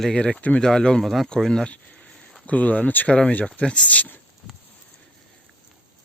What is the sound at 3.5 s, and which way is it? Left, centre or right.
Speech, left.